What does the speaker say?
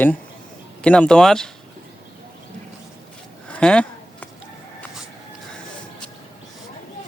কি নাম তোমার? হ্যাঁ।